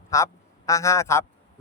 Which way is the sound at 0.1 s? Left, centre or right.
Centre.